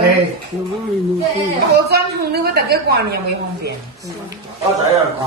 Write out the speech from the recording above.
无转远，你欲逐家挂念袂方便。我知影。